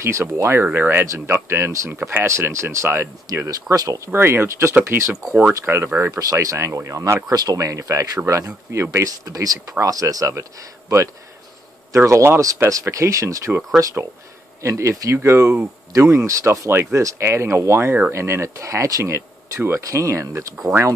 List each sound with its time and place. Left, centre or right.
0.0 s speech: right
1.0 s speech: right
1.9 s speech: right
3.4 s speech: right
4.1 s speech: right
6.1 s speech: right
7.2 s speech: right
7.5 s speech: right